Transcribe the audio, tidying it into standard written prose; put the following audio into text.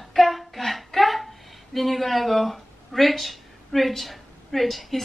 Ka, ka, ka. Then you're gonna go reach, reach, reach.